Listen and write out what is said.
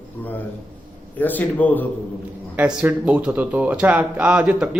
Acid બહુ થતું હતું ટૂંકમાં. એસિડ બહુ થતો હતો. અચ્છા, આ જે તકલીફ.